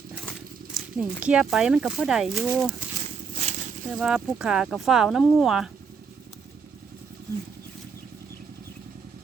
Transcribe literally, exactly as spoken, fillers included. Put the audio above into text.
นี่เคลียร์ไปมันก็พอได้อยู่ แต่ว่าผู้ขาก็ฝ้าวน้ำงัว